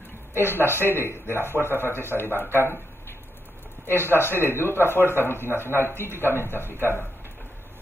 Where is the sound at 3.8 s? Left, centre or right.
Left.